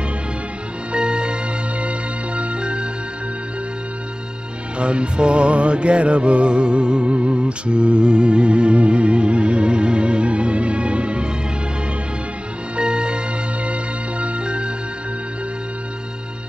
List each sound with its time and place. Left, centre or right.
0.9 s music: right
4.7 s music: right
12.7 s music: right
14.2 s music: right